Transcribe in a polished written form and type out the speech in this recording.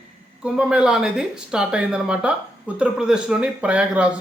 కుంభమేళా అనేది స్టార్ట్ అయిందనమాట ఉత్తరప్రదేశ్లోని ప్రయాగ్రాజ్.